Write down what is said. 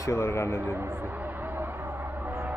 Taşıyorlar karnelerinizde.